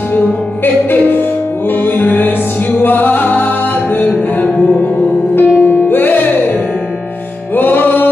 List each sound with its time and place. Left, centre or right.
0.8 s music: left
5.3 s music: left
7.5 s music: left